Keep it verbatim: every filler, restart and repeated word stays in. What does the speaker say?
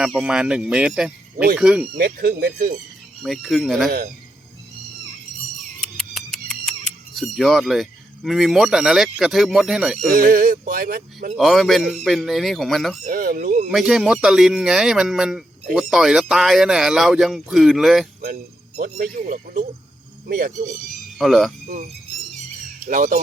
ประมาณหนึ่งเมตรนะเมตรครึ่ง เม็ดครึ่งเม็ดครึ่ง เมตรครึ่งอะนะ เออ สุดยอดเลย มันมีมดอ่ะนะเล็กกระทืบมดให้หน่อยเออ เออปล่อยมันมัน อ๋อมันเป็นเป็นไอ้นี่ของมันเนาะ เออมันรู้ ไม่ใช่มดตะลินไง มันมันกลัวต่อยแล้วตายอะน่ะเรายังผื่นเลย มันมดไม่ยุ่งหรอกมันรู้ ไม่อยากยุ่ง เอาเหรอ อืมเราต้อง